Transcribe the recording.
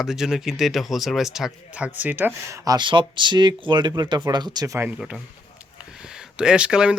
তাদের জন্য কিন্তু এটা হোলসেল প্রাইস থাকছে এটা। আর সবচেয়ে কোয়ালিটিফুল একটা প্রোডাক্ট হচ্ছে ফাইন কটন। তো অ্যাশ কালার।